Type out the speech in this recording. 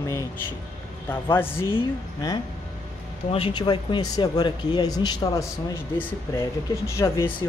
Está vazio, né? Então a gente vai conhecer agora aqui as instalações desse prédio. Aqui a gente já vê esse